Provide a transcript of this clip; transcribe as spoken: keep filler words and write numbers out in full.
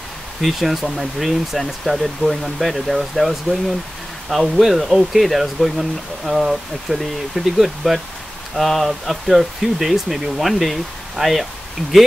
visions, on my dreams, and started going on better. That was that was going on uh, well, okay, that was going on uh, actually pretty good. But uh, after a few days, maybe one day, I again.